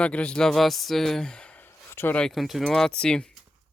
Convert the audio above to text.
Nagrać dla Was wczoraj kontynuacji.